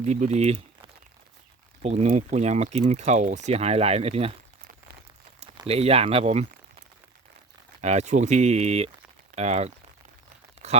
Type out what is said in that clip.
ดีบ่ดี พวกหนูพวกหยังมากินข้าวเสียหายหลายนะพี่นะ และอีกอย่างนะครับผม ช่วงที่ ข้